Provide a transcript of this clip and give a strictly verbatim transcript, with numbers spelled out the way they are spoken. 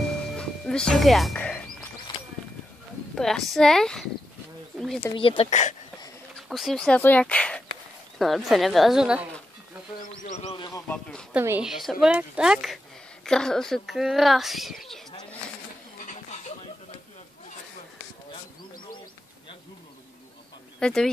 Vysoký jak prase. Můžete vidět, tak zkusím se na to nějak, no dobře, nevylezu na. Tam je sobrák, tak. Krásně, krásně vidět. Můžete vidět.